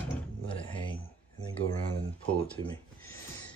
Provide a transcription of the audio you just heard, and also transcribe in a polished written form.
Let it hang, and then go around and pull it to me.